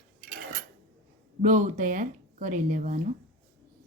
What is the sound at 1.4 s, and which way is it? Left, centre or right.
Speech, right.